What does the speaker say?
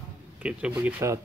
Oke, coba kita